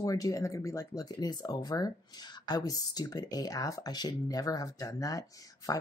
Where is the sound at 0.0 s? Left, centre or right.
Left.